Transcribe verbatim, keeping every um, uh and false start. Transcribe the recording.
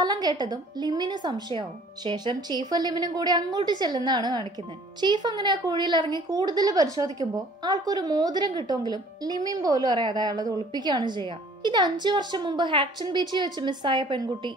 സ്ഥലം കേട്ടതും ലിമ്മിന് സംശയമാവും. ശേഷം ചീഫ് ലിമിനും കൂടി അങ്ങോട്ട് ചെല്ലുന്നതാണ് കാണിക്കുന്നത്. ചീഫ് അങ്ങനെ ആ കുഴിയിൽ ഇറങ്ങി കൂടുതൽ പരിശോധിക്കുമ്പോൾ ആൾക്കൊരു മോതിരം കിട്ടുമെങ്കിലും ലിമിൻ പോലും അറിയാതെ അയാളത് ഒളിപ്പിക്കുകയാണ് ചെയ്യുക. ഇത് അഞ്ചു വർഷം മുമ്പ് ഹാക്ഷൻ ബീച്ചിൽ വെച്ച് മിസ്സായ പെൺകുട്ടി.